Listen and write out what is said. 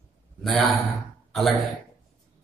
नया है ना, अलग है।